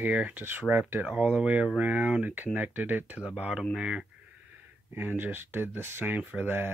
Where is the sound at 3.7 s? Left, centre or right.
Centre.